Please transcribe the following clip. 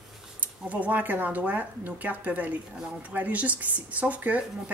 On va voir à quel endroit nos cartes peuvent aller. Alors, on pourrait aller jusqu'ici. Sauf que mon